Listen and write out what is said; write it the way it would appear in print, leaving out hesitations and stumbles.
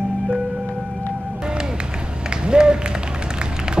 Miss.